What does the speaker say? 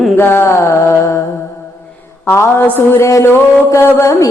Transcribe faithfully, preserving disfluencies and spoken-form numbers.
ಆಸುರಲೋಕವ.